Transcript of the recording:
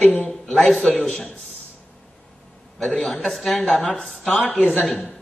Life solutions. Whether you understand or not, start listening.